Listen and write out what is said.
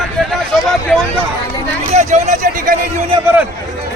सोबत घेऊन जा, तिथे जेवणाच्या ठिकाणी घेऊन या परत.